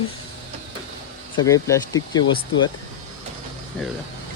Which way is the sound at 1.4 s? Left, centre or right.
Centre.